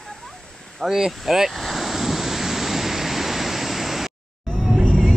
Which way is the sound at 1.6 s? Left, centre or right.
Centre.